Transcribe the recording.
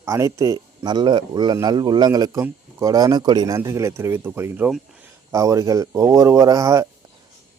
அனைத்து நல் உள்ளங்களுக்கும் கோடான கோடி நன்றிகளை தெரிவித்துக் கொள்கின்றோம். அவர்கள் ஒவ்வொருவராக.